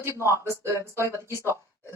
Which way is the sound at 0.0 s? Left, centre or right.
Right.